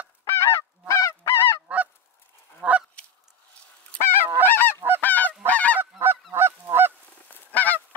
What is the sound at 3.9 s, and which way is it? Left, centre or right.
Goose, left.